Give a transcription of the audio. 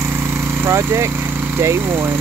Project day one.